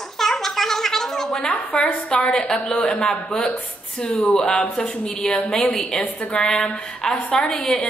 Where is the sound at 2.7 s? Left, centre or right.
Left.